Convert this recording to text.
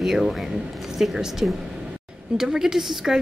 And stickers too. And don't forget to subscribe.